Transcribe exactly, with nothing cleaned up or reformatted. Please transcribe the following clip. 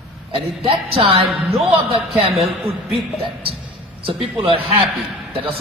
And at that time, no other camel would beat that. So people are happy that.